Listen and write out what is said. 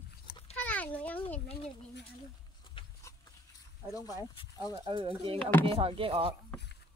ขนาดหนูยังเห็นมันอยู่ในน้ำเลย ไปลงไป เอา เออ กางเกง เอากางเกง ถอดกางเกงออก